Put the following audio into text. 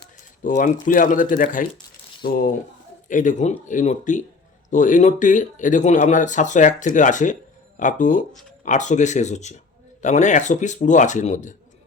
তো আমি খুলে আপনাদেরকে দেখাই। তো এই দেখুন এই নোটটি। তো এই নোটটি এই দেখুন আপনার 701 থেকে আছে আপ টু 800কে শেষ হচ্ছে, তার মানে 100 পিস পুরো আছে এর মধ্যে।